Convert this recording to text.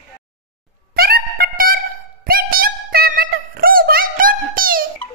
பெறப்பட்டோர் Paytm payment ரூபாய் 20.